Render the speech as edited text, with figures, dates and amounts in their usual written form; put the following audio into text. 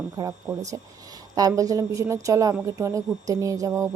খারাপ করেছে। তাই আমি বলছিলাম বিশ্বনাথ চলো আমাকে একটুখানি ঘুরতে নিয়ে যাওয়া।